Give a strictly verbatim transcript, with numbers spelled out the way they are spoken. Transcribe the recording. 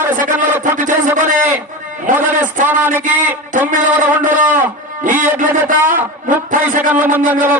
సెకండ్లలో పూర్తి చేసుకుని మొదటి స్థానానికి తొమ్మిదవ రౌండ్లో ఈ ఎడ్ల జత ముప్పై సెకండ్ల ముందంజలో.